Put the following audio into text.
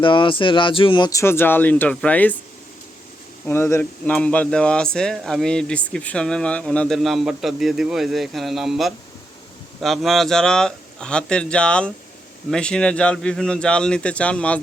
দেওয়া আছে রাজু মৎস্য জাল এন্টারপ্রাইজ, ওনাদের নাম্বার দেওয়া আছে। আমি ডিসক্রিপশনে ওনাদের নাম্বারটা দিয়ে দিব। এই যে এখানে নাম্বার। তো আপনারা যারা হাতের জাল, মেশিনের জাল, বিভিন্ন জাল নিতে চান, মাছ।